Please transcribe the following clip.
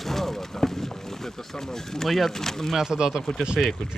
Сало там, вот это самое вкусное. Ну я мясо дал там хоть ошеек, хоть.